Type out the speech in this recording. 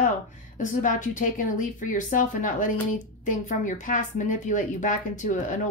This is about you taking a leap for yourself and not letting anything from your past manipulate you back into an old